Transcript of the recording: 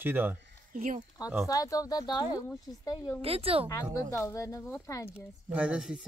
چی دار؟ یو. آتسای تو داره مو چیسته یو. دو. عقد داونه مو تنجس. پدر.